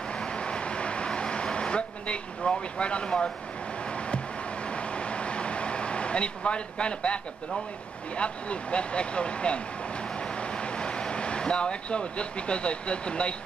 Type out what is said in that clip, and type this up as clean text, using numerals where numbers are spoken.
Recommendations are always right on the mark. And he provided the kind of backup that only the absolute best XOs can. Now, XO, just because I said some nice